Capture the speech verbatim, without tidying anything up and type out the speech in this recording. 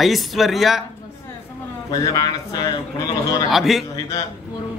Aishwarya Abhi.